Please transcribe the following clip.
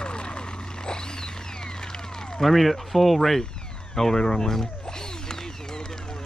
I mean, at full rate. Elevator on landing. It needs a little bit more.